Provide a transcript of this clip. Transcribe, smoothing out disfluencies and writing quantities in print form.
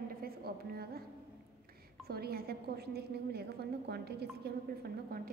Interface open होगा। Sorry, यहाँ से आपको ऑप्शन देखने को मिलेगा फ़ोन में कॉन्टैक्ट, जैसे कि हम अपने फ़ोन में कॉन्टैक्ट।